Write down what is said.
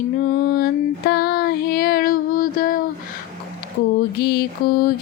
ಅಂತ ಹೇಳುವುದು ಕೂಗಿ ಕೂಗಿ.